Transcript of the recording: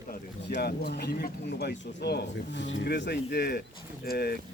지하 비밀 통로가 있어서 그래서 이제.